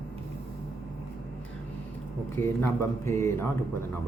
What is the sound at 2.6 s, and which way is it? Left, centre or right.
Speech, centre.